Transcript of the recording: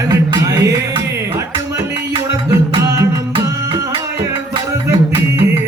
காட்டு மல்லி உனக்கு தானம்மா என் சரசக்தி.